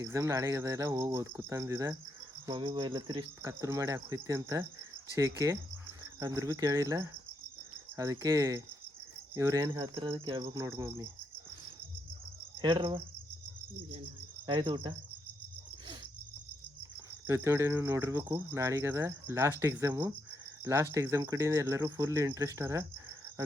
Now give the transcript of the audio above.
Exam ನಾಳೆಗೆ ಅದ ಎಲ್ಲ, ಹೋಗಿ ಓದ್ಕೊತಂದಿದ. ಮಮ್ಮಿ ಬೈಲತ್ತಿರಿ, ಇಷ್ಟು ಕತ್ತಲು ಮಾಡಿ ಹಾಕೋಯ್ತಿ ಅಂತ. ಛೇಕೆ ಅಂದ್ರು ಭೀ ಕೇಳಿಲ್ಲ. ಅದಕ್ಕೆ ಇವ್ರು ಏನು ಹೇಳ್ತಾರೆ ಅದು ಕೇಳ್ಬೇಕು ನೋಡ್ರಿ. ಮಮ್ಮಿ, ಹೇಳ್ರಮ್ಮ. ಆಯ್ತು ಊಟ? ಇವತ್ತು ನೋಡಿ ನೀವು ನೋಡಿರ್ಬೇಕು, ನಾಳೆಗದ last exam. Last exam ಕಡೆಯಿಂದ ಎಲ್ಲರೂ ಫುಲ್ ಇಂಟ್ರೆಸ್ಟ್ ಅರ.